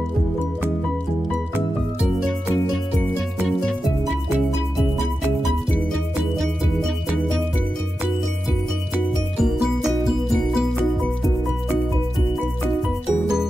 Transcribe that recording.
(no speech)